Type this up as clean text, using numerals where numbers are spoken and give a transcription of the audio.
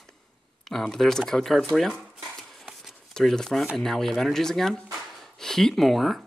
But there's the code card for you. 3 to the front, and now we have energies again. Heatmor.